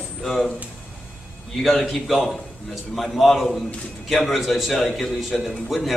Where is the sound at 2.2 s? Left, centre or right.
Centre.